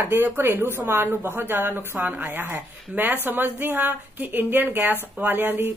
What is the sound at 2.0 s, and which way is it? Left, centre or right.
A woman's voice, right.